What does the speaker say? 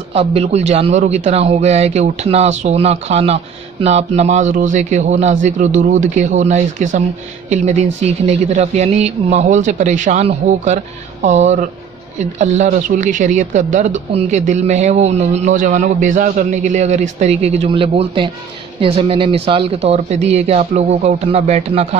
अब बिल्कुल जानवरों की तरह हो गया है कि उठना, सोना, खाना, ना आप नमाज रोज़े के हो, ना ज़िक्र दुरूद के हो, ना इस किस्म इल्म दीन सीखने की तरफ, यानी माहौल से परेशान होकर और अल्लाह रसूल की शरीयत का दर्द उनके दिल में है, वो नौजवानों को बेज़ार करने के लिए अगर इस तरीके के जुमले बोलते हैं, जैसे मैंने मिसाल के तौर पे दी है कि आप लोगों का उठना बैठना खाना।